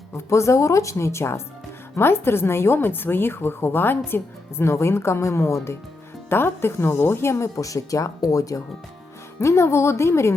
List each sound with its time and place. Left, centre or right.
0.3 s a woman's voice: left
6.3 s a woman's voice: left
9.4 s a woman's voice: left